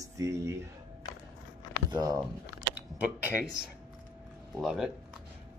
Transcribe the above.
The bookcase, love it.